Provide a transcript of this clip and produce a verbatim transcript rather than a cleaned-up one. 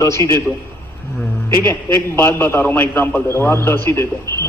दस ही दे दो, ठीक है, एक बात बता रहा हूँ मैं, एग्जांपल दे रहा हूँ, आप दस ही दे दो।